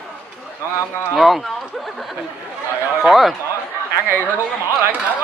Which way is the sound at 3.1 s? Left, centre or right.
Centre.